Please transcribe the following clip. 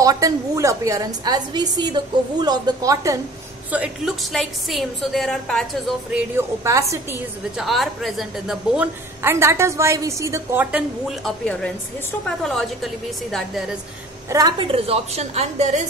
Cotton wool appearance. As we see the wool of the cotton, so it looks like same. So there are patches of radio opacities which are present in the bone, and that is why we see the cotton wool appearance. Histopathologically, we see that there is rapid resorption and there is